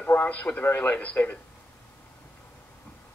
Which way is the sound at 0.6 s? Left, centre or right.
Left.